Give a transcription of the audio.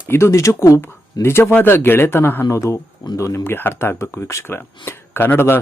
ಇದು ನಿಜಕ್ಕೂ ನಿಜವಾದ ಗೆಳೆತನ ಅನ್ನೋದು ಒಂದು ನಿಮಗೆ ಅರ್ಥ ಆಗಬೇಕು ವೀಕ್ಷಕರೇ. ಕನ್ನಡದ.